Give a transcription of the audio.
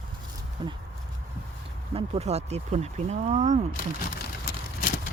พุ้นน่ะ มันผู้ทอดติดพุ้นน่ะพี่น้อง พุ้น